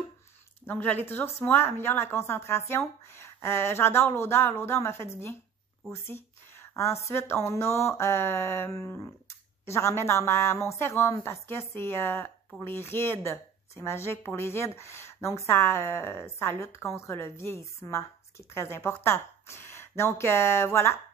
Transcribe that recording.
Donc, je l'ai toujours sur moi, améliore la concentration. J'adore l'odeur. L'odeur me fait du bien aussi. Ensuite, on a... j'en mets dans mon sérum parce que c'est pour les rides. C'est magique pour les rides. Donc, ça lutte contre le vieillissement, ce qui est très important. Donc, voilà.